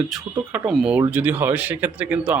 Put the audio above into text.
ছোটোখাটো মোল্ড যদি হয় সেক্ষেত্রে কিন্তু।